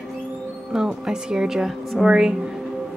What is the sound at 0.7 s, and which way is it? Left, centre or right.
Speech, centre.